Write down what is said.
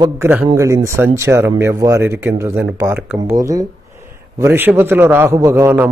நவக்கிரகங்களின் சஞ்சாரம் எவ்வாறு இருக்கின்றதுன்னு பார்க்கும்போது, ரிஷபத்தில் ராகு பகவான்.